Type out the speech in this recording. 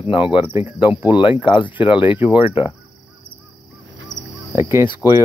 Não, agora tem que dar um pulo lá em casa, tirar leite e voltar. É quem escolhe.